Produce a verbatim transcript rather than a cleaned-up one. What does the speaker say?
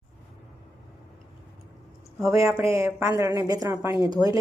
હવે આપણે પાંદડાને બે ત્રણ પાણીએ ધોઈ લઈએ.